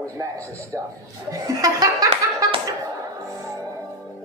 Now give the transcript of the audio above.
Was Max's stuff.